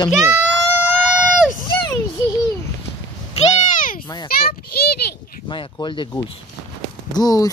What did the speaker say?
Come here. Goose! Goose! Maya, Stop eating! Maya, call the goose. Goose.